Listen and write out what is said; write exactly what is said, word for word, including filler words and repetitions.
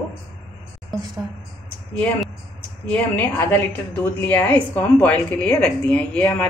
ये हम ये हमने आधा लीटर दूध लिया है, इसको हम बॉईल के लिए रख दिए हैं। ये हमारे।